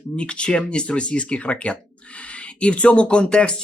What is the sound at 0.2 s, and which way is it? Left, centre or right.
Speech, left.